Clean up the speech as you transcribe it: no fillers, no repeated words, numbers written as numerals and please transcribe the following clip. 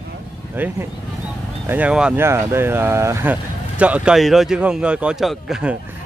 Đấy. Đấy nha các bạn nhá, đây là chợ cầy thôi chứ không có chợ.